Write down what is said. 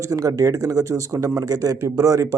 కనుక డేట్ కనుక చూసుకుంటే మనకైతే ఫిబ్రవరి.